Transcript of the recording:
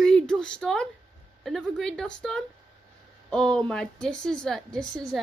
Green Duston. Another green Duston. Oh my, this is.